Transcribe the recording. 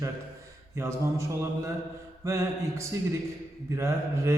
Şərt yazmamış ola bilər və X, Y birər R.